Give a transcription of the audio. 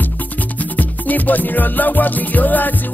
Níbo nìrànlọ́wọ́ mi yóò wá ti?